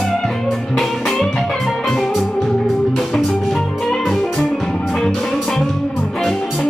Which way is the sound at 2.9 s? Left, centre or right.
Centre.